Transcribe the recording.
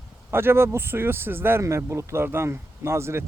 Acaba bu suyu sizler mi bulutlardan nazil